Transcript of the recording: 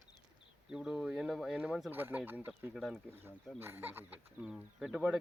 ఇప్పుడు ఎన్ని మనుషులు పట్టినాయి ఇది ఇంత పీకడానికి? ఇదంతా 100 మనుషులు పెట్టాం. పెట్టుబడి.